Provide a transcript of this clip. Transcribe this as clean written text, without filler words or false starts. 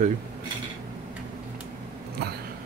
Two.